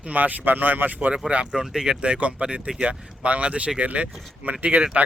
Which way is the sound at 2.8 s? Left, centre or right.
Right.